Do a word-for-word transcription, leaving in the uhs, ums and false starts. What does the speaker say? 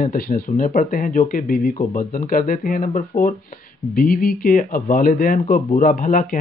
तशने सुनने पड़ते हैं, जो कि बीवी को बदज़न कर देते हैं। नंबर फोर, बीवी के वालिदैन को बुरा भला।